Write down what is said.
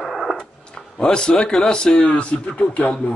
Ouais, c'est vrai que là, c'est plutôt calme.